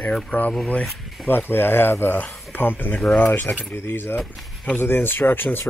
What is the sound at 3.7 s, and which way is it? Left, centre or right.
Speech, left.